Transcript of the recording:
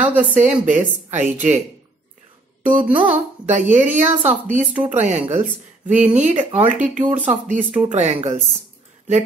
Have the same base IJ. To know the areas of these two triangles, we need altitudes of these two triangles. Let